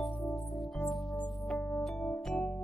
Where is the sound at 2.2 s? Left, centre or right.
Centre.